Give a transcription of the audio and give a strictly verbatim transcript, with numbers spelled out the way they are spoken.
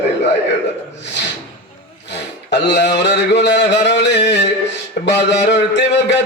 আল্লাহ, ওনার গুনার কারণে বাজারের তিমুখা।